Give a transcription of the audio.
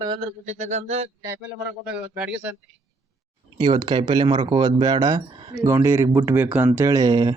ಅಂದ್ರೆ ಕುಟ್ಟಿ ತಗೊಂಡು ಕಾಯಿಪಲ್ಲೆ ಮರಕ್ ಹೊಂಟೇವಿ ಇವತ್ತು ಬ್ಯಾಡಗಿ ಸಂತಿ. ಇವತ್ತು ಕಾಯಿಪಲ್ಲೆ ಮಾರಕ್ಕೆ ಹೋಗೋದು ಬೇಡ, ಗೌಂಡಿಯರಿಗೆ ಬುಟ್ಟಿ ಬೇಕು ಅಂತೇಳಿ.